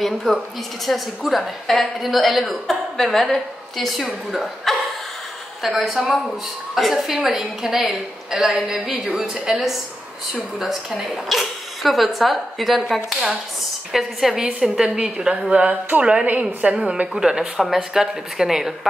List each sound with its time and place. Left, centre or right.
0.0 s a woman's voice: centre
5.8 s a woman's voice: centre
13.9 s a woman's voice: centre
15.6 s speech: right
16.8 s a woman's voice: centre